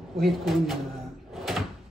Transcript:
وهي تكون.